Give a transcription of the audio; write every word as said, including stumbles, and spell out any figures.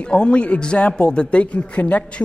Only example that they can connect to.